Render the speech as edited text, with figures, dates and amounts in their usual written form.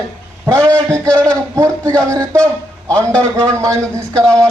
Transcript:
ప్రైవేటీకరణకు పూర్తిగా విరుద్ధం. Under ground mine తీసుకురావాలి.